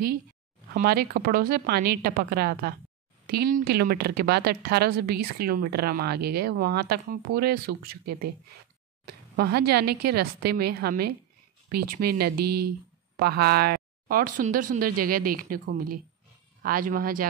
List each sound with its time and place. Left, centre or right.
0.7 s a woman's voice: right
9.0 s a woman's voice: right
12.4 s speech: right
13.1 s a woman's voice: right